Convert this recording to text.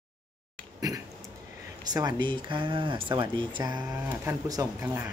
สวัสดีค่ะ สวัสดีจ้า ท่านผู้ชมทั้งหลา